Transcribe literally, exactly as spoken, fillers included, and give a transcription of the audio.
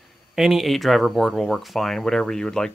Any eight driver board will work fine, whatever you would like.